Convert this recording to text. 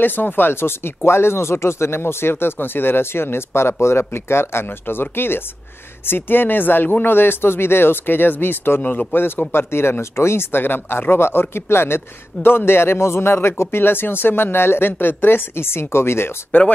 Son falsos y cuáles nosotros tenemos ciertas consideraciones para poder aplicar a nuestras orquídeas. Si tienes alguno de estos videos que hayas visto, nos lo puedes compartir a nuestro Instagram, @orquiplanet, donde haremos una recopilación semanal de entre 3 y 5 videos. Pero bueno,